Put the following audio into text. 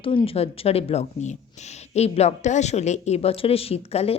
নতুন ঝরঝরে ব্লগ নিয়ে। এই ব্লগটা আসলে এবছরের শীতকালে।